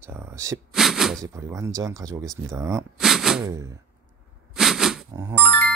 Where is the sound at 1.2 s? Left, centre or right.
Centre.